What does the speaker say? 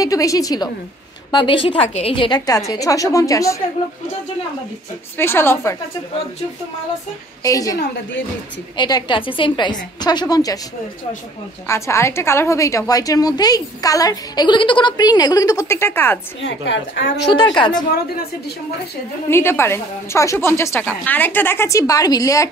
একটু বেশি ছিল বা বেশি থাকে। এই যে এটা একটা আছে 650। এগুলো পূজার জন্য আমরা দিচ্ছি, স্পেশাল অফার। কাছে পর্যাপ্ত মাল আছে, এই যে আমরা দিয়ে দিচ্ছি। এটা একটা আছে সেম প্রাইস 650। 650। আচ্ছা, আরেকটা কালার হবে এটা হোয়াইটের মধ্যেই কালার। এগুলো কিন্তু কোনো প্রিন্ট না, এগুলো কিন্তু প্রত্যেকটা কাজ, হ্যাঁ কাজ। আর সুতার কাজ। বড়দিন আছে ডিসেম্বরে, সেজন্য নিতে পারেন 650 টাকা। আর একটা দেখাচ্ছি বারবি লেয়ার।